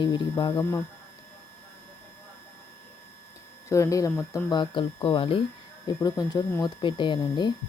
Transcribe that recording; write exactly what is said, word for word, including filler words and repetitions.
వీటికి బాగా చూడండి, ఇలా మొత్తం బాగా కలుపుకోవాలి. ఇప్పుడు కొంచెం మూత పెట్టేయాలండి.